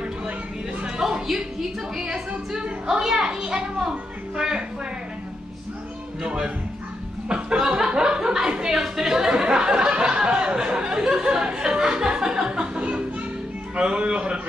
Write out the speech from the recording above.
Would you like me to sign? Oh, he took ASL too? Oh yeah, I-ano mo. For ano. No, I Oh, I failed it. I only know how to.